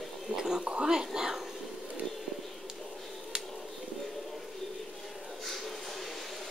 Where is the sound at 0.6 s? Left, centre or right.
Right.